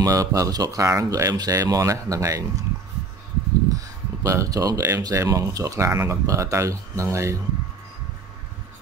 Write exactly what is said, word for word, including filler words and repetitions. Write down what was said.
មើលប្រើកញ្ចក់ខ្លាហ្នឹងគឺអែមសែហ្មងណាហ្នឹងឯង បើចូលក៏អែមសែហ្មង កញ្ចក់ខ្លាហ្នឹងគាត់ប្រើទៅហ្នឹងហើយ។